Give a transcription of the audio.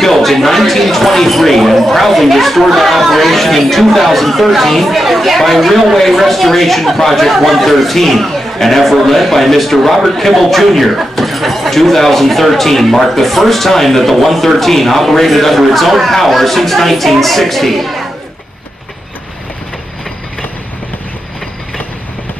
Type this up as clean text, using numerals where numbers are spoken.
Built in 1923 and proudly restored to operation in 2013 by Railway Restoration Project 113, an effort led by Mr. Robert Kimmel Jr. 2013 marked the first time that the 113 operated under its own power since 1960.